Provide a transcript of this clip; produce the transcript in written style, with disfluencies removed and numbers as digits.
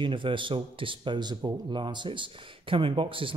Universal disposable lancets. Come in boxes.